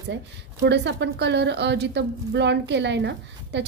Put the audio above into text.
आहे. थोडंसं आपण कलर जिथं ब्लॉन्ड केला आहे ना त्याच्या.